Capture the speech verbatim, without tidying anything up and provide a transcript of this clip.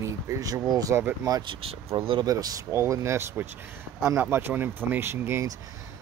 Any visuals of it much except for a little bit of swollenness, which I'm not much on inflammation gains.